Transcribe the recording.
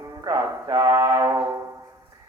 ข้าเจ้า